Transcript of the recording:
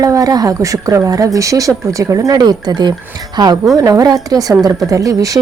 ಮಂಗಳವಾರ ಹಾಗೂ ಶುಕ್ರವಾರ ವಿಶೇಷ ಪೂಜೆಗಳು ನಡೆಯುತ್ತದೆ ಹಾಗೂ ನವರಾತ್ರಿಯ ಸಂದರ್ಭದಲ್ಲಿ ವಿಶೇಷ.